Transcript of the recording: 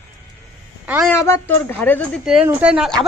আয় আবার তোর ঘাড়ে যদি ট্রেন উঠাই না আবার।